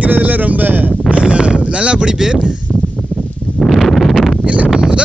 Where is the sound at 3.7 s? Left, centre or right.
Centre.